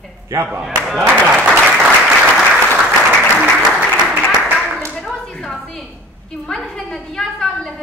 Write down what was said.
है। क्या बात, क्या बात। लहरों सी सांसें, कि मन है नदिया सा।